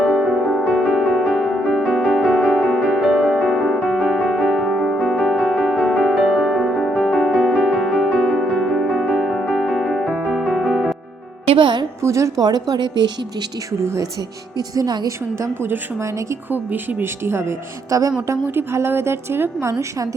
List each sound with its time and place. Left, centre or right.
0.0 s music: centre
12.0 s speech: right
12.4 s a woman's voice: right
13.8 s speech: right
14.8 s a woman's voice: right
16.5 s speech: right
17.9 s speech: right
18.4 s speech: right